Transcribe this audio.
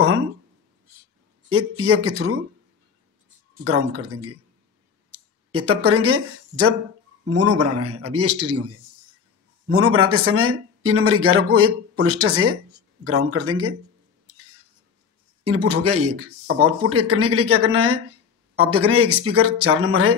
हम एक पीएफ के थ्रू ग्राउंड कर देंगे। ये तब करेंगे जब मोनो बनाना है। अभी ये स्टीरियो है। मोनो बनाते समय पिन नंबर 11 को एक पॉलिस्टर से ग्राउंड कर देंगे। इनपुट हो गया 1। अब आउटपुट 1 करने के लिए क्या करना है, आप देख रहे हैं एक स्पीकर 4 नंबर है।